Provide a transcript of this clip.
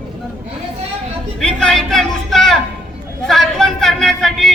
मी का इथे नुसतं साठवण करण्यासाठी.